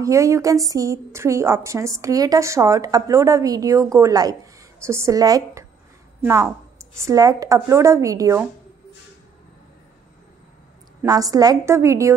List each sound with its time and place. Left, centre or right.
0.0 s a woman's voice: centre
11.0 s a woman's voice: centre